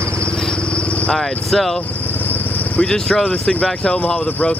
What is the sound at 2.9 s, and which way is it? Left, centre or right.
Speech, centre.